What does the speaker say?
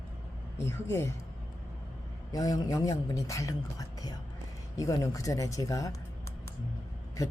이 흙의 영양분이 다른 것 같아요. 이거는 그 전에 제가.